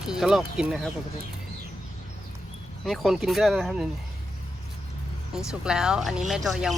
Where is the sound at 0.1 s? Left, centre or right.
Centre.